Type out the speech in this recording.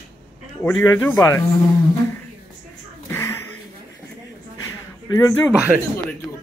What are you going to do about it? What are you going to do about it? I'm going to do.